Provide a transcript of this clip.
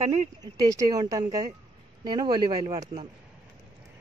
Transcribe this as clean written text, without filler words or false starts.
కానీ టేస్టీగా ఉంటాను కానీ నేను ఒలివ్ ఆయిల్ వాడుతున్నాను.